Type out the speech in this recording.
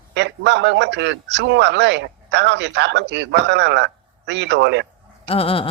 เฮ็ดมาเบิ่งมันถืกซุงวดเลย ถ้าเฮาสิตัดมันถืกบ่เท่านั้นล่ะ สี่ตัวเนี่ย เออ